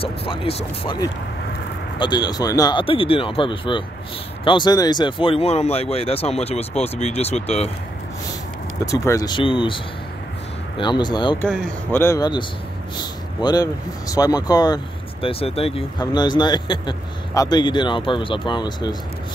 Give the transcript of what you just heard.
So funny, so funny. I think that's funny. No, I think he did it on purpose, for real. I'm sitting there, he said 41. I'm like, wait, that's how much it was supposed to be just with the two pairs of shoes. And I'm just like, okay, whatever. I just, whatever. Swipe my card. They said, thank you. Have a nice night. I think he did it on purpose, I promise, because